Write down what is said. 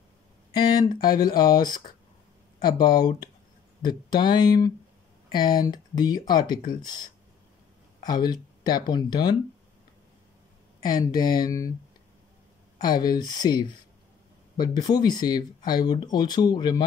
And I will ask about the time and the articles. I will tap on done and then I will save. But before we save, I would also remind